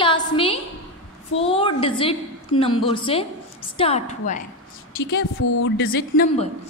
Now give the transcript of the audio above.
Class में 4 digit number से start हुआ है, ठीक है, 4 डिजिट नंबर।